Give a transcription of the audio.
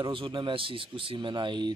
Rozhodneme si, zkusíme najít.